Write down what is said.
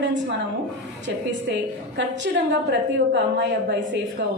మనము చెప్పిస్తే ఖచ్చితంగా ప్రతి ఒక్క అమ్మాయి అబ్బాయి సేఫ్గా.